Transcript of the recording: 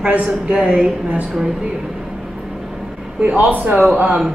Present day Masquerade Theater. We also